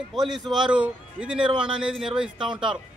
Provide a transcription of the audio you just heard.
Police వారు విధి నిర్వహణ అనేది నిర్వహిస్తూ ఉంటారు.